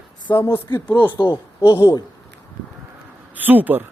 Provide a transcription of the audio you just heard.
Самоскид просто огонь. Супер.